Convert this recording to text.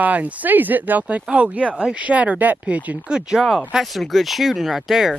and sees it, they'll think, oh yeah, they shattered that pigeon. Good job. That's some good shooting right there.